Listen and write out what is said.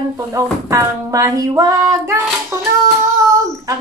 Tunog, ang mahiwagang tunog. Ang